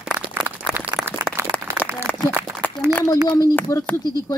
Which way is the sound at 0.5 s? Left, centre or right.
Left.